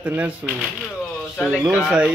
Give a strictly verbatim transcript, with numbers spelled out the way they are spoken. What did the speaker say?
Tener su, su luz ahí.